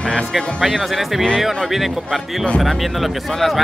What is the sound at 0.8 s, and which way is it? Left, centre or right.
Speech, centre.